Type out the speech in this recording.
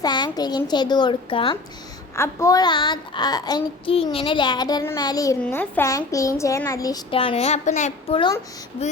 Fan clean ചെയ്ത് കൊടുക്കാം. അപ്പോൾ എനിക്ക് ഇങ്ങനെ ലാഡറിന് മേലെ ഇരുന്ന് ഫാൻ ക്ലീൻ ചെയ്യാൻ നല്ല ഇഷ്ടമാണ്. അപ്പോൾ ഞാൻ എപ്പോഴും.